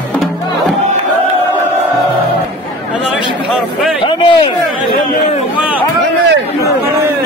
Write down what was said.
Ad aɣ-icebbeḥ Rebbi. Amin. Amin.